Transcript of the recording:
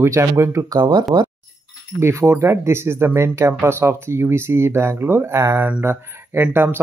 Which I'm going to cover. Before that, this is the main campus of the UVCE Bangalore, and in terms